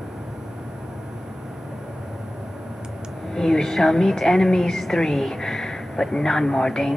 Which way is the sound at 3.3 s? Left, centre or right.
Centre.